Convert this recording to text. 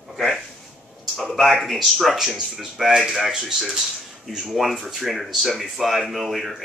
Okay? On the back of the instructions for this bag, it actually says use one for 375 milliliter.